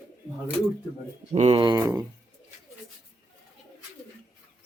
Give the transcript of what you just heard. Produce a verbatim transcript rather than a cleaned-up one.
ভালোই উঠতে পারে। হুম।